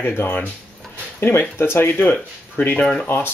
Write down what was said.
Dragagon. Anyway, that's how you do it. Pretty darn awesome.